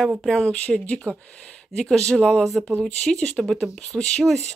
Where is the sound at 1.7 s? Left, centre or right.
Centre.